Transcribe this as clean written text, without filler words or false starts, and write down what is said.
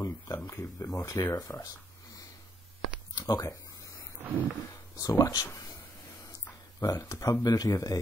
That will keep it a bit more clearer for us. Okay, so watch. Well, the probability of A.